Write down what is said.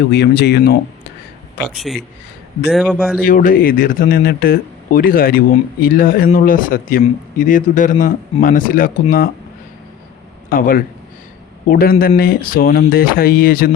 പറയുകയും ചെയ്യുന്നു. പക്ഷേ ദേവബാലയോട് എതിർത്ത് നിന്നിട്ട് ഒരു കാര്യവും ഇല്ല എന്നുള്ള സത്യം ഇതേ തുടർന്ന് മനസ്സിലാക്കുന്ന അവൾ ഉടൻ തന്നെ സോനം ദേശായിയെ ചെന്ന്.